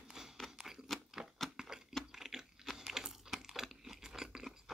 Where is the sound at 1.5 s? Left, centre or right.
Centre.